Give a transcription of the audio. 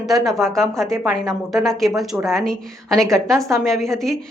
અંદર નવાગામ ખાતે પાણીના મોટરના કેબલ ચોરાયાની અને ઘટના સામે આવી હતી.